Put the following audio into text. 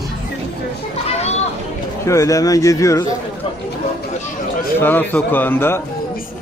Şöyle hemen geziyoruz. Sanat Sokağı'nda.